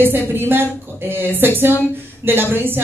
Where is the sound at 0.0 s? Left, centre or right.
Right.